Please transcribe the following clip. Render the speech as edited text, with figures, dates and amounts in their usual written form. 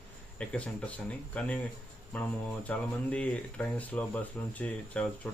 ఎక్కే సెంటర్స్ అని. కానీ మనము చాలామంది ట్రైన్స్లో, బస్సుల నుంచి చాలా.